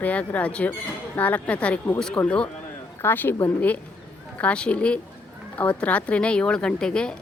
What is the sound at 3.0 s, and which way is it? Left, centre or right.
Speech, left.